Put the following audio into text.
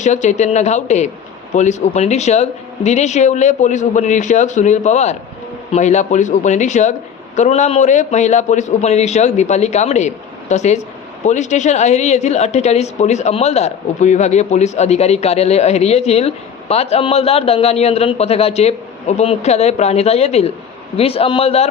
चैतन्य Ghawate, police उपनिरीक्षक Dinesh Yewale, police उपनिरीक्षक सुनील पवार, महिला पोलीस उपनिरीक्षक करुणा मोरे, महिला पोलीस उपनिरीक्षक दीपाली कांबळे, तसेच पोलीस स्टेशन अहेरी येथील 48 पोलीस अंमलदार, उपविभागीय पोलीस अधिकारी कार्यालय अहेरी येथील 5 अंमलदार, दंगा नियंत्रण पथकाचे उपमुख्यालय प्राणहिता येथील 20 अंमलदार.